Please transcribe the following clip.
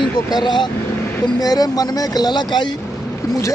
को कर रहा, तो मेरे मन में एक ललक आई कि मुझे।